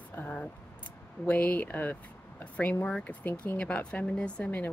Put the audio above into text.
way of a framework of thinking about feminism in a